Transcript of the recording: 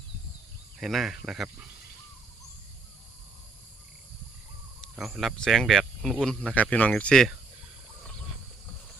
ให้หน้านะครับ เอารับแสงแดดอุ่นๆนะครับ พี่น้อง FC